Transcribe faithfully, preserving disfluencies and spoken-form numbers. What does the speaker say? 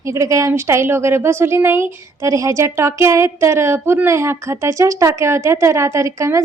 इकडे काही आम्ही स्टाईल वगैरे बसवली नाही. तर ह्या ज्या टाक्या आहेत, तर पूर्ण ह्या खताच्याच टाक्या होत्या, तर आता रिकाम्या.